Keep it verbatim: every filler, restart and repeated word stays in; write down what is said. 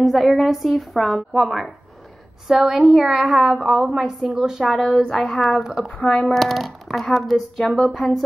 That you're gonna see from Walmart. So in here I have all of my single shadows. I have a primer, I have this jumbo pencil.